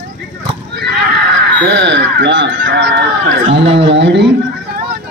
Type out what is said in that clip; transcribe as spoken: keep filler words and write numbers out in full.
நல்ல ஒரு அடி.